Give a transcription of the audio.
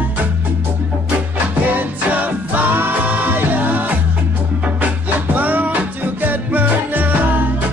Catch a fire, you're bound to get burned now.